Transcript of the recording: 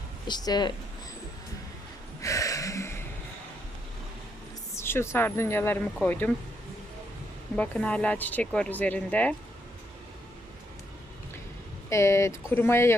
İşte şu sardunyalarımı koydum. Bakın hala çiçek var üzerinde. Kurumaya